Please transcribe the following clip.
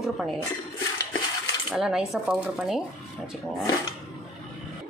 Powder பண்ணிடலாம். நல்லா நைஸாக பவுட்ரு பண்ணி வச்சுக்கோங்க.